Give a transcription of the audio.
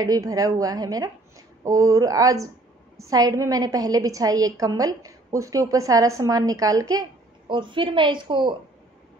भी भरा हुआ है मेरा। और आज साइड में मैंने पहले बिछाई एक कंबल, उसके ऊपर सारा सामान निकाल के और फिर मैं इसको।